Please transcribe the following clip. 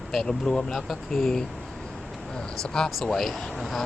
แต่รวมๆแล้วก็คือ สภาพสวยนะฮะ